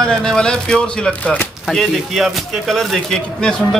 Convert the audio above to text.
रहने वाला है प्योर सिल्क का। ये देखिए आप इसके कलर देखिए कितने सुंदर।